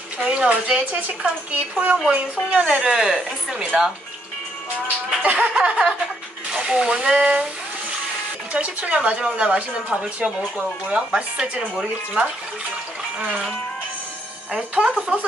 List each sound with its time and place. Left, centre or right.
0.2 s a woman's voice: right
2.8 s a woman's voice: centre
4.8 s speech: right
8.5 s a woman's voice: right
14.5 s a woman's voice: centre